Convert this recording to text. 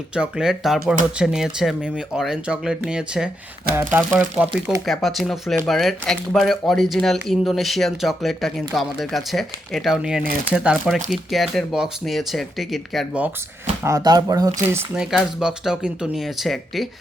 Chocolate, তারপর হচ্ছে নিয়েছে মিমি অরেঞ্জ চকলেট নিয়েছে, তারপরে কপিকো ক্যাপাচিনো ফ্লেভারের একবারে অরিজিনাল ইন্দোনেশিয়ান চকলেটটা কিন্তু আমাদের কাছে, এটাও নিয়ে নিয়েছে। তারপরে কিটক্যাটের বক্স নিয়েছে একটি, কিটক্যাট বক্স। তারপরে হচ্ছে স্নেকার্স বক্সটাও কিন্তু নিয়েছে একটি।